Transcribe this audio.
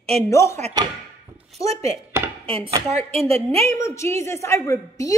Enójate. Flip it and start in the name of Jesus. I rebuke.